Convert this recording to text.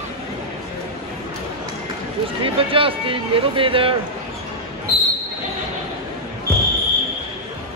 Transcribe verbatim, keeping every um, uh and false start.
Just keep adjusting. It'll be there.